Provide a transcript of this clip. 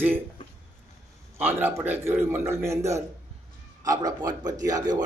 છે. આંધ્રા પટેલ કેળવણી મંડળની અંદર આપણા 5-25 આગેવાનો.